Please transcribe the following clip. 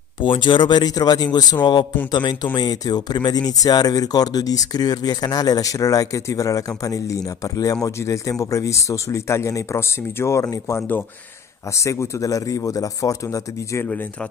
Buongiorno, ben ritrovati in questo nuovo appuntamento meteo. Prima di iniziare vi ricordo di iscrivervi al canale, lasciare like e attivare la campanellina. Parliamo oggi del tempo previsto sull'Italia nei prossimi giorni, quando a seguito dell'arrivo della forte ondata di gelo e l'entrata